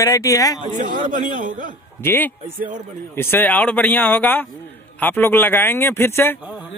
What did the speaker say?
Variety है। और बढ़िया होगा जी, ऐसे और बढ़िया, इससे और बढ़िया होगा। आप लोग लगाएंगे फिर से?